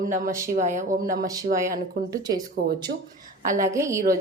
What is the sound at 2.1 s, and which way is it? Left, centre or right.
Speech, centre.